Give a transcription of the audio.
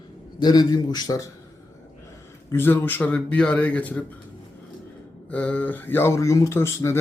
Denediğim kuşlar. Güzel kuşları bir araya getirip yavru yumurta üstüne.